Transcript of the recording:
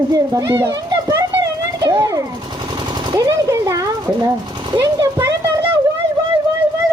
என் தம்பி தான். எங்க பரம்பரை என்னன்னு கேளு. என்னன்னு கேளுடா. என்ன? எங்க பரம்பரைல ஓல் ஓல் ஓல் ஓல்.